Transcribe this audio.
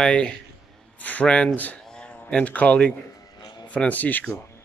My friend and colleague Francisco.